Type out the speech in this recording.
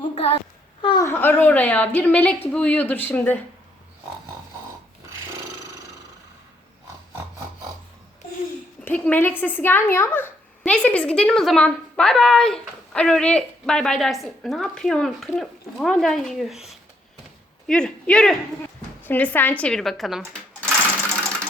Ah, Aurora ya. Bir melek gibi uyuyordur şimdi. Pek melek sesi gelmiyor ama. Neyse biz gidelim o zaman. Bay bay. Aurora'ya bay bay dersin. Ne yapıyorsun? Pını hala yiyorsun. Yürü, yürü. Şimdi sen çevir bakalım.